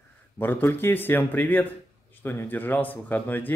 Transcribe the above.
Баратульки, всем привет! Что не удержался, выходной день.